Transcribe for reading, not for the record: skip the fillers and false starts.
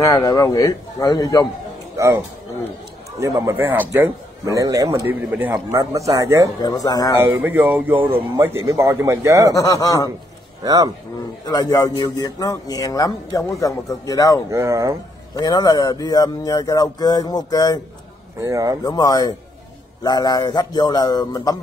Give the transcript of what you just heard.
Hai là bao nghỉ, nghỉ chung. Ừ. Nhưng mà mình phải học chứ, mình lén lén mình đi học massage chứ. Ok, massage ha. Ừ, mới vô vô rồi mấy chị mới bo cho mình chứ. Hiểu không? Ừ. Tức là giờ nhiều việc nó nhàn lắm chứ không có cần mà cực gì đâu. Vậy hả? Tôi nghe nói là đi karaoke cũng ok. Vậy hả? Đúng rồi. Là khách vô là mình bấm.